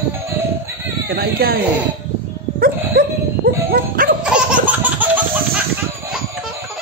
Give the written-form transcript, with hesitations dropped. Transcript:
Kena iki ae.